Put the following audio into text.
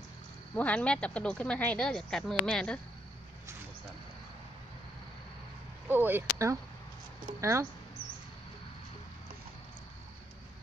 หมูหันแม่จับกระดูกขึ้นมาให้เด้ออย่ากัดมือแม่เด้อ โอ้ย เอา เอา